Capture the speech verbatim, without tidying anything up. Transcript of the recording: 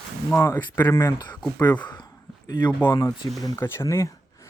На експеримент купив Юбана ці, блін, качани.